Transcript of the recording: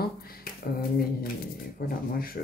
Mais voilà, moi, je.